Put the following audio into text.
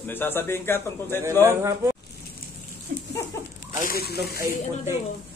May sasabihin ka tungkol sa itlog? Magandang hapon. Ang itlog ay puti.